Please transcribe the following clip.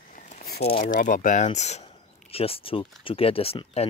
Four rubber bands just to get an